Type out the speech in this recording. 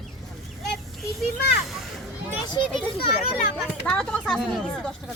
বেশি দিলে তো আরো লাভ আছে। দাঁড়া, তোমার শাশুড়ি দিছি 10 টাকা।